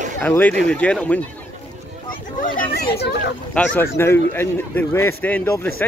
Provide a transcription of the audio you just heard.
And ladies and gentlemen, that's us now in the west end of the city.